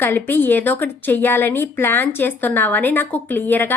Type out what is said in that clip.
కలిపి ఏదో ఒకటి చెయ్యాలని ప్లాన్ చేస్తున్నావని నాకు క్లియర్గా